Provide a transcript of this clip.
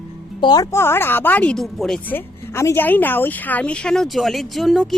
পরপর আবার ইঁদুর পড়েছে। আমি জানি না ওই সার মেশানো জলের জন্য কি।